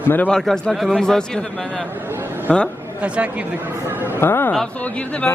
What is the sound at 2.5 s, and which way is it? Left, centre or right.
Speech, centre.